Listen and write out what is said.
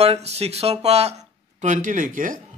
6ৰ পৰা 20লৈকে।